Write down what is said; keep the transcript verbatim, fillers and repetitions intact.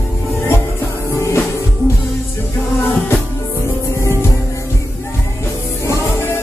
One more time. Where is your God?